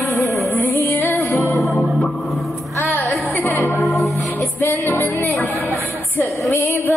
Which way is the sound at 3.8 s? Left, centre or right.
Centre.